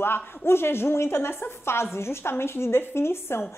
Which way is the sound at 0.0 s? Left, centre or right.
Left.